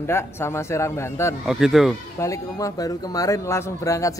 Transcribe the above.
Sama Serang Banten. Oh gitu. Balik rumah baru kemarin langsung berangkat.